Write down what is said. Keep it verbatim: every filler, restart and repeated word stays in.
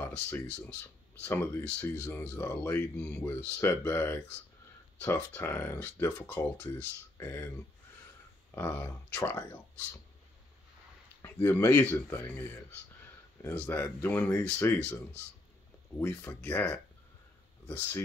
Lot of seasons. Some of these seasons are laden with setbacks, tough times, difficulties, and uh, trials. The amazing thing is, is that during these seasons, we forget the seasons.